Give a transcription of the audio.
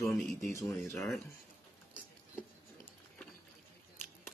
Join me eat these wings, alright?